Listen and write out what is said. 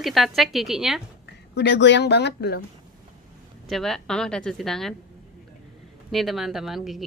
Kita cek giginya. Udah goyang banget belum? Coba, Mama udah cuci tangan. Nih teman-teman, gigi.